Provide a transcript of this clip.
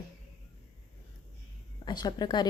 अशा प्रकारे.